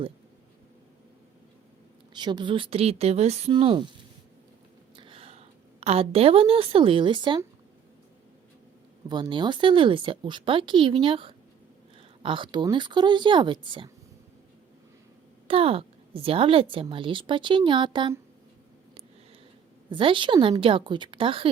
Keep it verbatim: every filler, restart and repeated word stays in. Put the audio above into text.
Щоб зустріти весну. А де вони оселилися? Вони оселилися у шпаківнях. А хто у них скоро з'явиться? Так, з'являться малі шпаченята. За що нам дякують птахи?